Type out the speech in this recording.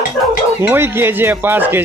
Ngui kg 5 kg.